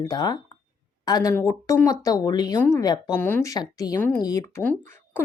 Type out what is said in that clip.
அதன் ஒட்டுமொத்த ஒளியும் வெப்பமும் சக்தியும் ஈர்ப்பும்.